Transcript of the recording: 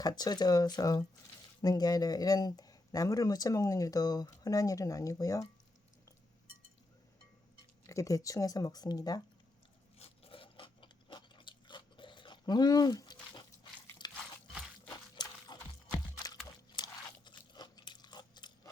갖춰져서 먹는 게 아니라 이런 나물을 무쳐 먹는 일도 흔한 일은 아니고요. 이렇게 대충 해서 먹습니다.